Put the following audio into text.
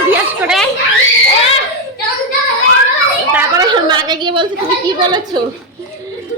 জিজ্ঞেস করে। তারপরে ওর মাকে গিয়ে বলছে, তুমি কি বলেছো?